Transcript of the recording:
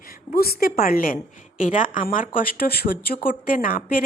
বুঝতে পারলেন এরা আমার কষ্ট সহ্য করতে না পেরে।